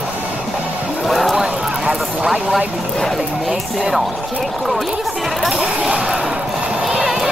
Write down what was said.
Player 1 has a slight life lead that they may sit on. 結構リードしてる感じですね。